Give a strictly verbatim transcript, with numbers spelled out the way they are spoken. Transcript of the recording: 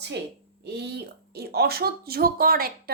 এই এই অসহ্যকর একটা।